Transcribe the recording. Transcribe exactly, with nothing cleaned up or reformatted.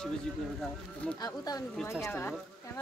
शिवजीको एउटा प्रमुख तीर्थस्थल हो।